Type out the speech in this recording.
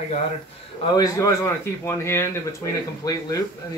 I got her. You always want to keep one hand in between a complete loop and